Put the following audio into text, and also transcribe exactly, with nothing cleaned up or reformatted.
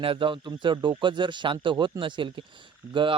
जाऊन तुमचं डोकं जर शांत होत नसेल की ग.